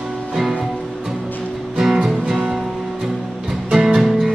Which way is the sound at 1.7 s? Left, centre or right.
Centre.